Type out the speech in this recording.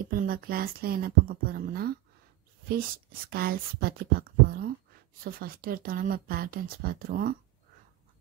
இப்போ நம்ம கிளாஸில் என்ன பார்க்க போகிறோம்னா ஃபிஷ் ஸ்கேல்ஸ் பற்றி பார்க்க போகிறோம். ஸோ ஃபஸ்ட்டு எடுத்தோம் நம்ம பேட்டர்ன்ஸ் பார்த்துருவோம்.